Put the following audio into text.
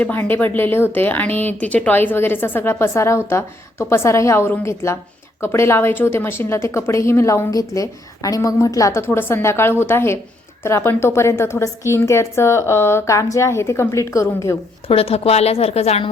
भांडे पडलेले होते आणि तिचे टॉईज वगैरेचा सगळा पसारा होता, तो पसाराही आवरून घेतला. कपडे लावायचे होते मशीनला, ते कपडेही मी लावून घेतले. आणि मग म्हटलं आता थोडं संध्याकाळ होत आहे, तर आपण तोपर्यंत थोडं स्किन केअरचं काम जे आहे ते कंप्लीट करून घेऊ. थोडं थकवा आल्यासारखं जाणवत.